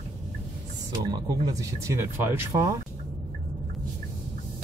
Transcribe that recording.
So, mal gucken, dass ich jetzt hier nicht falsch fahre.